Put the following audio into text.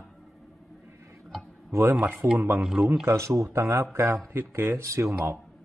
Với mặt phun bằng lúm cao su tăng áp cao, thiết kế siêu mỏng.